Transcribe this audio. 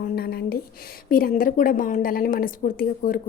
బాగున్నానండి. మీరందరూ కూడా బాగుండాలని మనస్ఫూర్తిగా కోరుకుంటున్నాను.